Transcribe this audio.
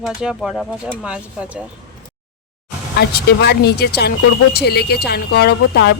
ভাজা, বড়া ভাজা, মাছ ভাজা। আর এবার নিজে চান করব, ছেলেকে চান করাবো, তারপর।